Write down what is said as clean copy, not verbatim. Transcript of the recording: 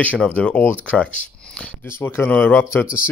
Of the old cracks. This volcano erupted.